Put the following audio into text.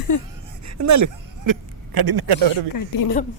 എന്നാലും കഠിന കഠോര കഠിനം.